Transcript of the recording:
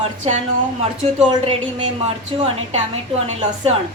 મરચું તો ઓલરેડી મેં મરચું અને ટામેટું અને લસણ.